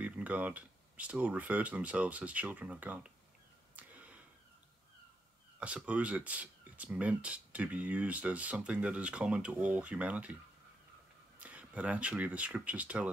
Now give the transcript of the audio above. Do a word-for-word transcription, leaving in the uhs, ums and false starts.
In God still refer to themselves as children of God. I suppose it's it's meant to be used as something that is common to all humanity. But actually the scriptures tell